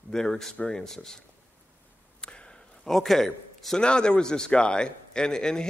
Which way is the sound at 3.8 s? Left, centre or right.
Left.